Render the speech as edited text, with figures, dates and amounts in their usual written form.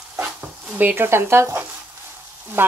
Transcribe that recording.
Beetroot అంతా బాగా.